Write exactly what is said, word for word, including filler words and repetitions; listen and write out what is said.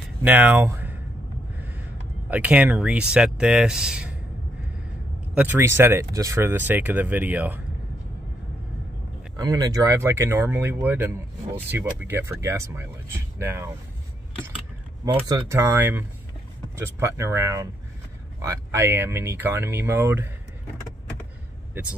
Now, I can reset this. Let's reset it just for the sake of the video. I'm gonna drive like I normally would, and we'll see what we get for gas mileage. Now, most of the time, just putting around, I, I am in economy mode. It's